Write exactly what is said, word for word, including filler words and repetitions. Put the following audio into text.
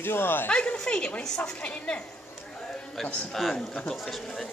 Do I? How are you going to feed it when it's suffocating in there? Open the bag. I've got fish pellets.